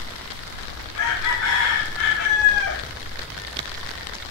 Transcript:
(no speech)